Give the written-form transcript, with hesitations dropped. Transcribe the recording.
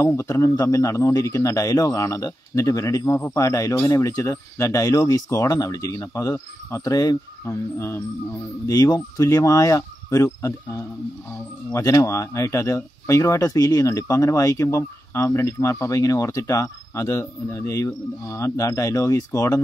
പുത്രനും തമ്മിൽ നടന്നുകൊണ്ടിരിക്കുന്ന ഡയലോഗാണത്. എന്നിട്ട് ബെനഡിക്ട് മാർപ്പാപ്പ ആ ഡയലോഗിനെ വിളിച്ചത് the dialogue is God എന്നാണ് വിളിച്ചിരിക്കുന്നത്. അപ്പോൾ അത് അത്രയും ദൈവം തുല്യമായ ഒരു വചനമായിട്ടത് ഭയങ്കരമായിട്ട് ഫീൽ ചെയ്യുന്നുണ്ട്. ഇപ്പം അങ്ങനെ വായിക്കുമ്പം ആ ബെനഡിക്ട് മാർപ്പാപ്പ ഇങ്ങനെ ഓർത്തിട്ട് അത് ദൈവ, the dialogue is God.